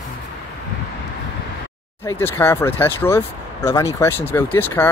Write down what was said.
Take this car for a test drive or have any questions about this car.